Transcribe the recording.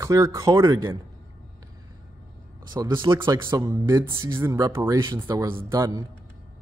Clear coated again. So this looks like some mid-season reparations that was done.